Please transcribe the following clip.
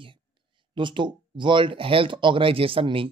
दोस्तों world health organisation ने।